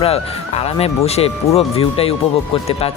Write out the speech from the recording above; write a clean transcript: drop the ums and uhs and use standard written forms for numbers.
আরামে বসে পুরো ভিউটাই উপভোগ করতে পারছি।